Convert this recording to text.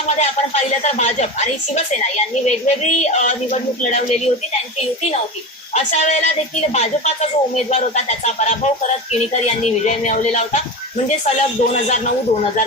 मध्ये आपण पाहिलं तर भाजप आणि शिवसेना यांनी वेगवेगळी निवडणूक लढवलेली होती, त्यांची युती नव्हती. अशा वेळेला देखील भाजपाचा जो उमेदवार होता त्याचा पराभव करत किणीकर यांनी विजय मिळवलेला होता. म्हणजे सलग 2009, 2000.